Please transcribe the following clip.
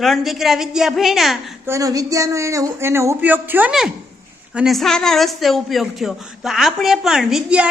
ત્રણ દીકરા વિદ્યા ભણ્યા તો એનો વિદ્યાનો એને ઉપયોગ થયો ને, અને સારા રસ્તે ઉપયોગ થયો. તો આપણે પણ વિદ્યા.